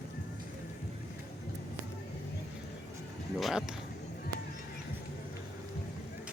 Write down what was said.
Бювет.